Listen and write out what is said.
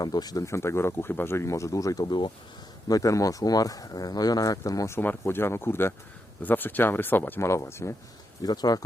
Tam do 70 roku chyba żyli, może dłużej to było. No i ten mąż umarł. No i ona, jak ten mąż umarł, powiedziała, no kurde, zawsze chciałam rysować, malować, nie? I zaczęła